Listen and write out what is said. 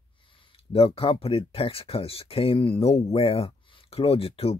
The corporate tax cuts came nowhere close to